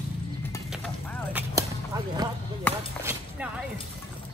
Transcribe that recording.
Má ơi. Có gì hết, có gì hết. Này.